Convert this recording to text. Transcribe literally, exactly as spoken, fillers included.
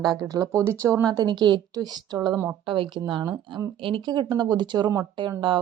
ഉണ്ടാക്കിയിട്ടുള്ളത്. പൊതിച്ചോറിനകത്ത് എനിക്ക് ഏറ്റവും ഇഷ്ടമുള്ളത് മുട്ട വയ്ക്കുന്നതാണ്. എനിക്ക് കിട്ടുന്ന പൊതിച്ചോറ് മുട്ടയുണ്ടാവും.